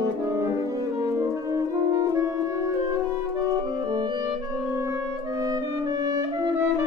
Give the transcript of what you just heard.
(no speech)